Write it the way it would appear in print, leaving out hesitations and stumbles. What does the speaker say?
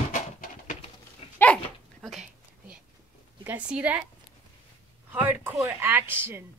Hey! Okay. You guys see that? Hardcore action.